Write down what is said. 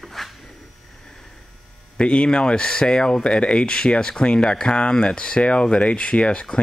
The email is sales@hcsclean.com. That's sales@hcsclean.com.